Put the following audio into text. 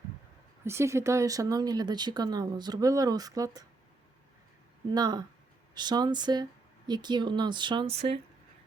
Усіх вітаю, шановні глядачі каналу. Зробила розклад на шанси, які у нас шанси.